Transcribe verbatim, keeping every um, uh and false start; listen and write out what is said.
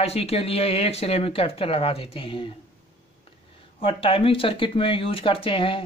आई सी के लिए एक सिरे में कैपेसिटर लगा देते हैं और टाइमिंग सर्किट में यूज करते हैं।